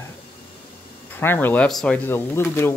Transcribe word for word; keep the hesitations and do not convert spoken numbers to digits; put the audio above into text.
Primer left, so I did a little bit of